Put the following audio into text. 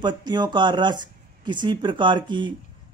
पत्तियों का रस किसी प्रकार की।